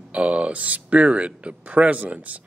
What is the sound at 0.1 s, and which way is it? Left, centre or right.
Speech, right.